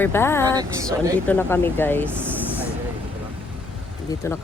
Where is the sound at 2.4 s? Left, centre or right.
Centre.